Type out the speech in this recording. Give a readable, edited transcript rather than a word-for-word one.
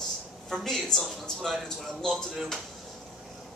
For me, it's so much fun. It's what I do. It's what I love to do.